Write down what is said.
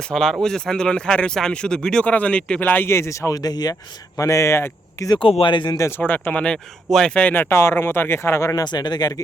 Solar ওই যে সান্দোলন খায় রয়েছে, আমি শুধু ভিডিও করার জন্য একটু ফেলে আইগিয়েছি সাহস দেখিয়া, মানে কি যে কবো। আর এই যে ছোটো একটা মানে ওয়াইফাই না টাওয়ারের মতো আর কি খাড়া করে না আছে, এটা থেকে আর কি।